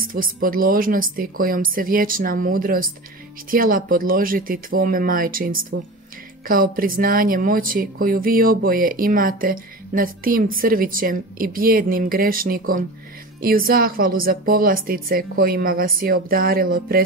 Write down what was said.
Podložnosti kojom se vječna mudrost htjela podložiti tvome majčinstvu, kao priznanje moći koju vi oboje imate nad tim crvićem i bijednim grešnikom i u zahvalu za povlastice kojima vas je obdarilo.